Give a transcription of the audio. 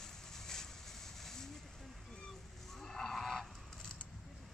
Мне так комфортно.